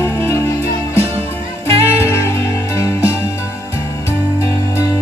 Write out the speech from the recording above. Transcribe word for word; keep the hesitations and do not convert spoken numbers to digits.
(no speech)